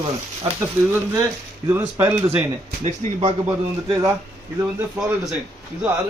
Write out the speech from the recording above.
அடுத்த இது வந்து spiral design. Next நீங்க பார்க்க போறது வந்துட்டு இது வந்து ஃப்ளோரல் டிசைன். இது.